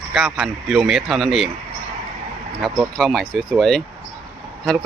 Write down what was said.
9,000 กิโลเมตรเท่านั้นเอง นะครับรถเข้าใหม่สวยๆ ถ้าลูก